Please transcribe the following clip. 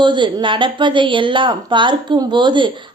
நடப்பதையெல்லாம் பார்க்கும்போது.